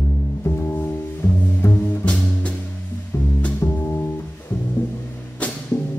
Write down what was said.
(no speech)